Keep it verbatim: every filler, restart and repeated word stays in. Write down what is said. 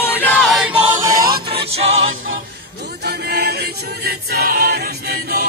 Гуляй, мале отрочатко, тут ангели чудяться, рождено.